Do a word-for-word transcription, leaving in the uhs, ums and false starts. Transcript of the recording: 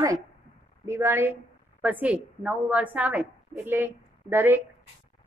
આવે, દિવાળી પછી નવું વર્ષ આવે એટલે દરેક.